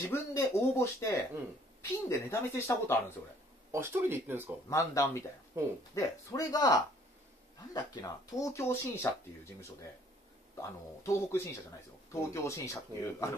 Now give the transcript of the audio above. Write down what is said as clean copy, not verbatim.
自分で応募して、ピンでネタ見せしたことあるんですよ、俺。あ、一人で行ってんすか？漫談みたいな。で、それが、なんだっけな、東京新社っていう事務所で、東北新社じゃないですよ。東京新社っていう、